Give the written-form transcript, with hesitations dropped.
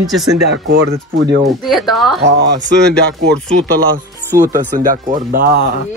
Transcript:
Ce sunt de acord, îți spun eu. E da? A, sunt de acord, 100% sunt de acord, da.